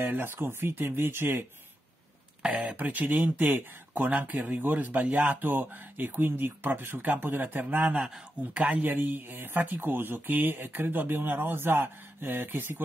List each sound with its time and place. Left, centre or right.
0.0 s speech: right
2.6 s speech: right
7.8 s a man's voice: right